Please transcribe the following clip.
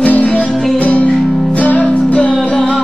Echt.